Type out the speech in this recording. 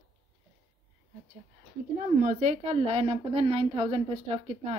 अच्छा, इतना मज़े का लाइन, आपको पता है 9000 पर स्टफ़ कितना।